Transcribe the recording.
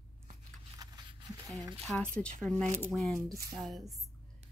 Okay, the passage for Night Wind says,